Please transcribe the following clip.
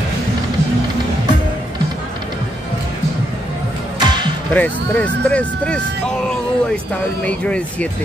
3, 3, 3, 3. Oh, ahí estaba el Major en 7.